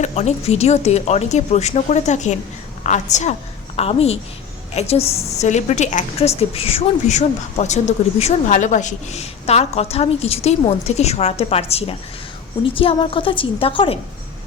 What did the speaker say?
অনেক ভিডিওতে অনেকে প্রশ্ন করে থাকেন, আচ্ছা আমি একজন সেলিব্রিটি অ্যাক্ট্রেসকে ভীষণ ভীষণ পছন্দ করি, ভীষণ ভালোবাসি, তার কথা আমি কিছুতেই মন থেকে সরাতে পারছি না, উনি কি আমার কথা চিন্তা করেন?